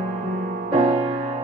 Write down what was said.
(no speech)